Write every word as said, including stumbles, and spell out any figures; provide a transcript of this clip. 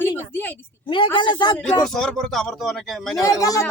মেয়ে গেলে যাক। ডিভোর্স হওয়ার পরে তো আবার তো অনেকে মেনে মেয়ে গেলে।